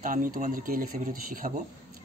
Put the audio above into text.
তা আমি তোমাদেরকে এই লেকচার ভিডিওতে শিখাবো।